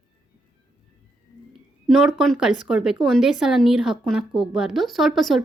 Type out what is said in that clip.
ನೋಡ್ಕೊಂಡು ಕಲಿಸ್ಕೊಳ್ಬೇಕು. ಒಂದೇ ಸಲ ನೀರು ಹಾಕ್ಕೊಳಕ್ಕೆ ಹೋಗಬಾರ್ದು, ಸ್ವಲ್ಪ ಸ್ವಲ್ಪ.